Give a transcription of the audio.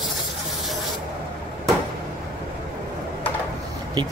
Tem que